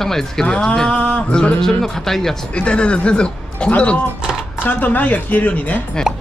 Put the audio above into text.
頭につけるやつで、それの硬いやつ。痛い痛い痛い、先生、こんなの。ちゃんと眉が消えるようにね。